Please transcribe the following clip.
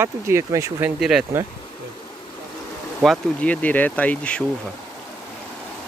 4 dias que vem chovendo direto, né? 4 dias direto aí de chuva.